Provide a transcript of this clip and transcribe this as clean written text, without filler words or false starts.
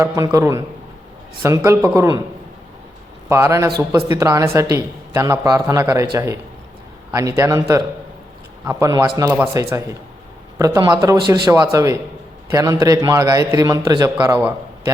अर्पण करून, संकल्प करून पारायणास उपस्थित राहण्यासाठी त्यांना प्रार्थना करायची आहे आणि त्यानंतर आपण वाचनाला बसायचं आहे. प्रथम अथर्वशीर्ष वाचावे, त्यानंतर एक माळ गायत्री मंत्र जप करावा.